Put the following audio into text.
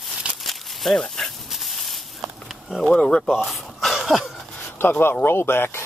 Damn it. What a ripoff. Talk about rollback.